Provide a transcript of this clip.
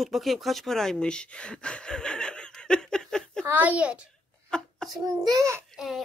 Bakayım kaç paraymış. Hayır. Şimdi.